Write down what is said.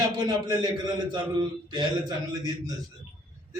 आपण आपल्या लेकराला चालू प्यायला चांगलं देत नसेल.